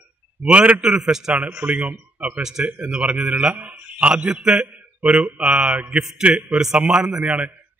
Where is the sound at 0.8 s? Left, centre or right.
Centre.